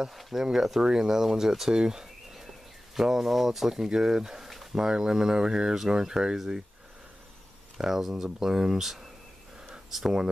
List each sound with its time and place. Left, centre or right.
0.0 s speech: centre
7.7 s speech: centre